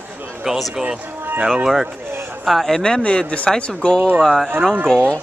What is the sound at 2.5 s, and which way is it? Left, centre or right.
Speech, centre.